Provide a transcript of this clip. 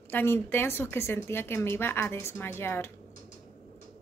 Tan intensos que sentía que me iba a desmayar.